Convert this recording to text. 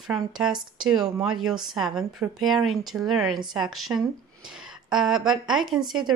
From task 2 of module 7, preparing to learn section, but I consider